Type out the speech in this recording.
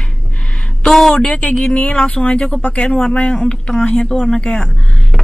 Tuh dia kayak gini, langsung aja aku pakein warna yang untuk tengahnya tuh warna kayak.